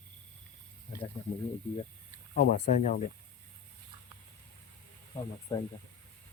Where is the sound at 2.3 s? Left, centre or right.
Left.